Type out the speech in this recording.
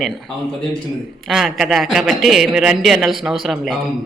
నేను. అవును, 10 ఏళ్ళు చిన్నది. కదా, కాబట్టి మీరు అండి అనాల్సిన అవసరం లేదు. అవును.